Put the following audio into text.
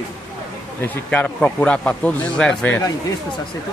Esse cara procurado para todos os eventos.